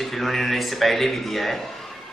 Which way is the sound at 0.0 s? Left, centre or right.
Centre.